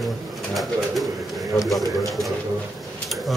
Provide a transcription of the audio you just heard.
Not that I do anything. Talk about the breakfast as well.